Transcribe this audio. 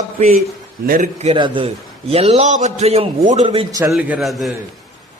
நிற்கிறது, எல்லாவற்றையும் ஊடுருவி செல்கிறது.